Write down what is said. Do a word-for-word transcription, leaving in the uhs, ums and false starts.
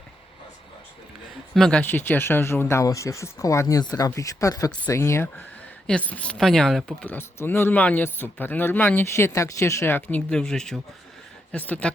Mega się cieszę, że udało się wszystko ładnie zrobić, perfekcyjnie. Jest wspaniale po prostu, normalnie super, normalnie się tak cieszę jak nigdy w życiu. Jest to tak.